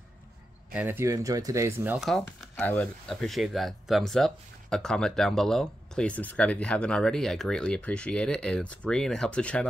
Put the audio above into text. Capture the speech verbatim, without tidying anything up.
And if you enjoyed today's mail call, I would appreciate that thumbs up, a comment down below. Please subscribe if you haven't already. I greatly appreciate it. It's free and it helps the channel.